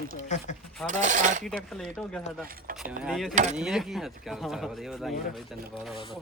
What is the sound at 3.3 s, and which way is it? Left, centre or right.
Speech, right.